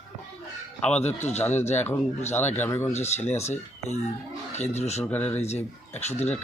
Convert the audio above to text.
আমাদের তো জানেন যে এখন যারা গ্রামেগঞ্জের ছেলে আছে, এই কেন্দ্রীয় সরকারের এই যে 100 দিনের।